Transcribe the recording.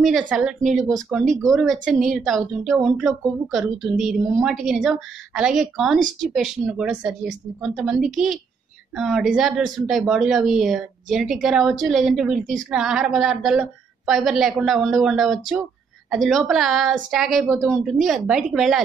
మీద చల్లటి నీళ్లు పోసుకోండి. గోరువెచ్చని నీరు తాగుతుంటే ఒంట్లో కొవ్వు కరుగుతుంది. ఇది ముమ్మాటికి నిజం. అలాగే కాన్స్టిపేషన్ కూడా సరి చేస్తుంది. కొంతమందికి డిజార్డర్స్ ఉంటాయి బాడీలో, అవి జెనెటిక్గా రావచ్చు, లేదంటే వీళ్ళు తీసుకునే ఆహార పదార్థాల్లో ఫైబర్ లేకుండా ఉండవచ్చు. అది లోపల స్టాక్ అయిపోతూ ఉంటుంది, అది బయటికి వెళ్ళాలి.